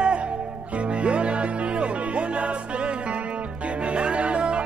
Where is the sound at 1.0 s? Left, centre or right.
Right.